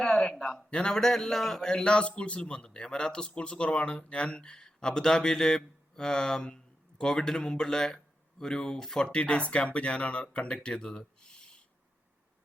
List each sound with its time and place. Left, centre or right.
0.0 s a sound: centre
0.7 s a man's voice: centre
9.1 s speech: left